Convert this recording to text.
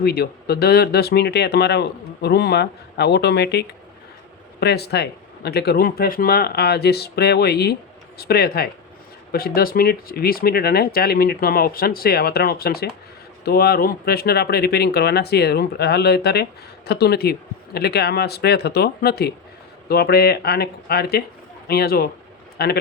દો તો દર 10 મિનિટે તમારા રૂમમાં આ ઓટોમેટિક ફ્રેશ થાય, એટલે કે રૂમ ફ્રેશમાં આ જે સ્પ્રે હોય એ સ્પ્રે થાય. પછી 10 મિનિટ, 20 મિનિટ અને 40 મિનિટનો આમાં ઓપ્શન છે. આવા ત્રણ ઓપ્શન છે. તો આ રૂમ ફ્રેશનર આપણે રિપેરિંગ કરવાના છીએ. રૂમ હાલ અત્યારે થતું નથી, એટલે કે આમાં સ્પ્રે થતો નથી. તો આપણે આને આ રીતે અહીંયા જો આને.